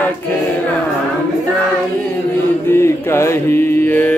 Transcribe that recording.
रखे राम जाहि विधि कहिए।